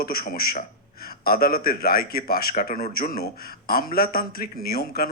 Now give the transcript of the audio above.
সমস্যা। আদালতের রায়কে পাশ কাটানোর জন্য আমলাতান্ত্রিক নিয়মকানুন।